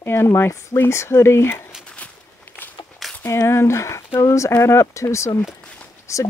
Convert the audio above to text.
and my fleece hoodie. And those add up to some